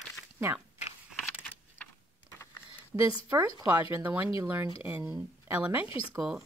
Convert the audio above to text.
Now, this first quadrant, the one you learned in elementary school,